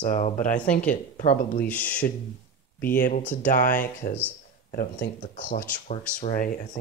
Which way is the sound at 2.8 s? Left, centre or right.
Left.